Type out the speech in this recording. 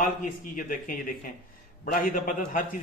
की इसकी ये देखें, बड़ा ही ज़बरदस्त हर चीज़।